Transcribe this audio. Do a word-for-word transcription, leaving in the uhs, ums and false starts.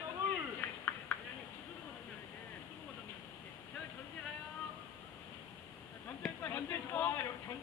견제했다, 견제 좋아. 여기 견제.